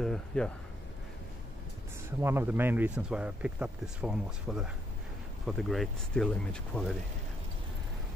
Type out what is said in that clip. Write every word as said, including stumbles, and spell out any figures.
Uh, yeah, it's one of the main reasons why I picked up this phone was for the for the great still image quality.